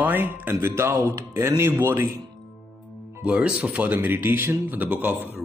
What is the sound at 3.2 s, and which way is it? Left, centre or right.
Speech, centre.